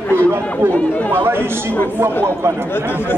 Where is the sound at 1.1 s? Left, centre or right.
Right.